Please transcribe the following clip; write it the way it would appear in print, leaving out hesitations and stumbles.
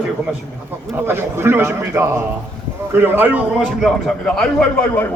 고맙습니다. 아빠 좀 훌륭하십니다. 그래요. 아유, 고맙습니다. 감사합니다. 아이고, 아이고, 아이고, 아이고.